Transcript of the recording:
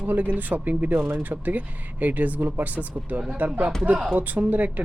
হলে কিন্তু shopping video online shop থেকে এই ড্রেসগুলো পারচেস করতে পারবেন। তারপর আপনাদের পছন্দের একটা